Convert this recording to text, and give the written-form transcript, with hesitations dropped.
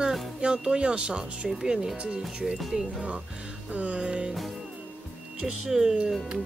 那要多要少随便你自己决定哈。就是你。